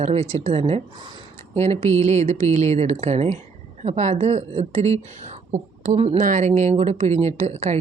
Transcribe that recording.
വെച്ചിട്ട് തന്നെ ഇങ്ങനെ പീൽ ചെയ്ത് പീൽ ചെയ്തെടുക്കുകയാണേ. അപ്പോൾ അത് ഇത്തിരി ഉപ്പും നാരങ്ങയും കൂടെ പിഴിഞ്ഞിട്ട്.